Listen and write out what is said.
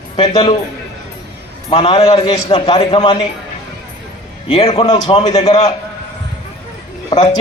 పెద్దలు మా నాన్నగారు చేసిన కార్యక్రమాన్ని ఏడుకొండల స్వామి దగ్గర.